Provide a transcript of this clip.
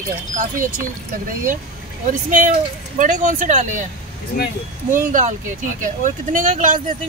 ठीक है, काफ़ी अच्छी लग रही है। और इसमें बड़े कौन से डाले हैं? इसमें मूंग दाल के, ठीक है। और कितने का ग्लास देते हैं?